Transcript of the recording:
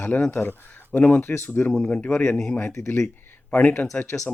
झाल्यानंतर वनमंत्री सुधीर मुनगंटीवार यांनी ही माहिती दिली. पाणी टंचाईच्या.